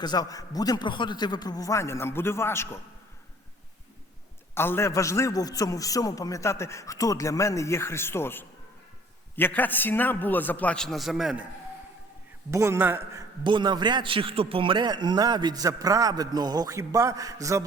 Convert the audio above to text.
Казав, будемо проходити випробування, нам буде важко. Але важливо в цьому всьому пам'ятати, хто для мене є Христос. Яка ціна була заплачена за мене? Бо навряд чи хто помре навіть за праведного, хіба за